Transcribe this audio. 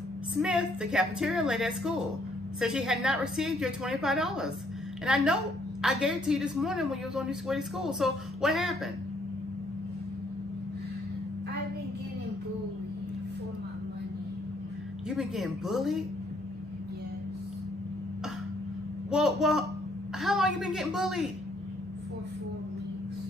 Smith, the cafeteria lady at school, said she had not received your $25. And I know I gave it to you this morning when you was on your way to school. So what happened? I've been getting bullied for my money. You've been getting bullied? Yes. Well, how long you been getting bullied? For 4 weeks.